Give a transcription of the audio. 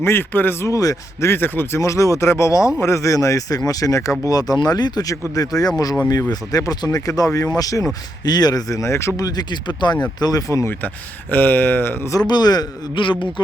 Ми їх перезули. Дивіться, хлопці, можливо, треба вам резина із цих машин, яка була там на літо чи куди, то я можу вам її вислати. Я просто не кидав її в машину, є резина. Якщо будуть якісь питання, телефонуйте. Зробили, дуже був.